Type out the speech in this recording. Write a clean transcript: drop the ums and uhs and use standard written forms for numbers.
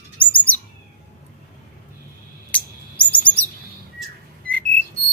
(no speech)